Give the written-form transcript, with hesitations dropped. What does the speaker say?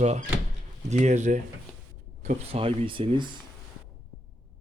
Diğeri kapı sahibiyseniz.